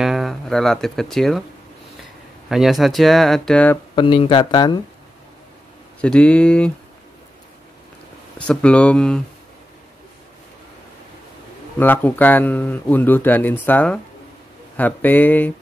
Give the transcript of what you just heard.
Relatif kecil. Hanya saja ada peningkatan. Jadi sebelum melakukan unduh dan install, HP